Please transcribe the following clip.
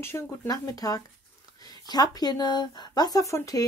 Schönen guten Nachmittag. Ich habe hier eine Wasserfontäne.